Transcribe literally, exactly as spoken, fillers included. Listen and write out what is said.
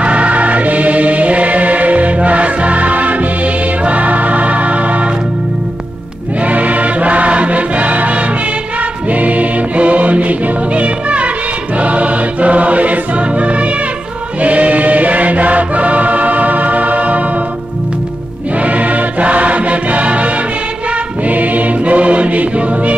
Aliyetazamiwa. Meta, meta, mbinguni juu, mtoto Yesu iendako. Meta, meta, mbinguni juu.